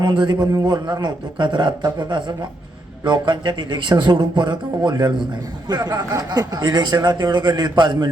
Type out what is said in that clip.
म्हणत होती, पण मी बोलणार नव्हतो का तर आत्तापर्यंत असं लोकांच्यात इलेक्शन सोडून परत बोललेलोच नाही. इलेक्शनात तेवढं गल्लीत 5 मिनिट.